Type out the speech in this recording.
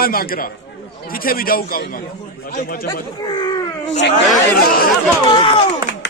მაგრა. თითები დაუკავე მაგრა. მაჯა, მაჯა, მაჯა.